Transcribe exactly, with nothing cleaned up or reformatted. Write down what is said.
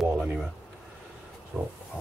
Wall anyway. So.